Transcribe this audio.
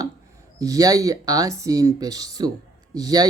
ইয়াই আ সিন পেশ সু, ইয়াই।